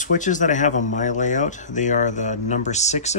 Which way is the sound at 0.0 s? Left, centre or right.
Left.